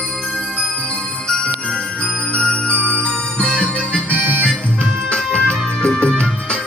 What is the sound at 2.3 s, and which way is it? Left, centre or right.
Music, left.